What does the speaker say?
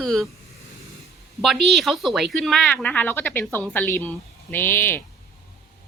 คือ body เขาสวยขึ้นมากนะคะแล้วก็จะเป็นทรง slim นี่